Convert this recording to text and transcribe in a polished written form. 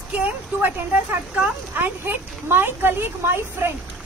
Came, two attenders had come and hit my colleague, my friend.